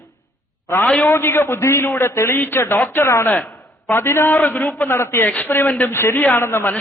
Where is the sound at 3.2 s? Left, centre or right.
Left.